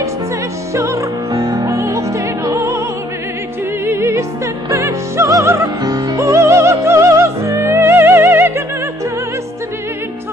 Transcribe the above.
Zecher, auf den Amethystenbecher, o du segnetest den.